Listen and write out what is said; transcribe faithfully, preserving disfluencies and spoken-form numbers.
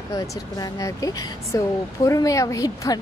வச்சுருக்குறாங்க. Okay, so பொறுமையாக wait பண்ண.